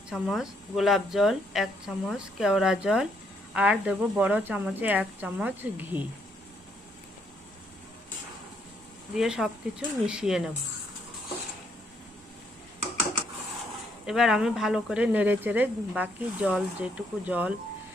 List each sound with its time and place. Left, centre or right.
0.1 s speech: centre
9.1 s speech: centre
14.1 s speech: centre